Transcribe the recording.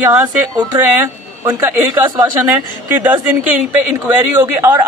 यहाँ से उठ रहे हैं, उनका एक आश्वासन है कि 10 दिन की इन पे इंक्वायरी होगी और।